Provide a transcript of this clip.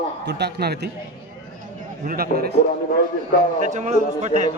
तू टाकणार ती व्हिडिओ टाकणार आहेस? त्याच्यामुळे स्पष्ट आहे.